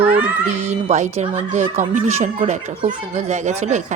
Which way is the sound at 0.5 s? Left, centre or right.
Right.